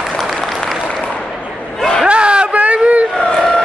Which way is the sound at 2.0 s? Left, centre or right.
Right.